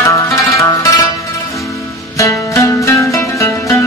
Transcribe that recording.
(no speech)